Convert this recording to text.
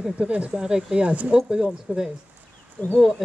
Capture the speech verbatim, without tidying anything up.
Toerisme en Recreatie ook bij ons geweest voor.